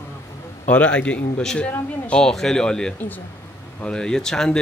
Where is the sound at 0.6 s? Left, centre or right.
Centre.